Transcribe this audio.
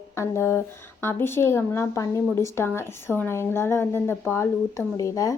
அந்த அபிஷேகம்லாம் பண்ணி முடிச்சிட்டாங்க. ஸோ எங்களால் வந்து அந்த பால் ஊற்ற முடியல.